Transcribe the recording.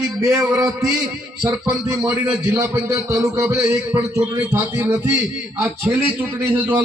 2 વર્ષથી સરપંચથી મળીને જિલ્લા પંચાયત, તાલુકા પંચાયત એક પણ ચૂંટણી થતી નથી. આ છેલ્લી ચૂંટણી છે. જો.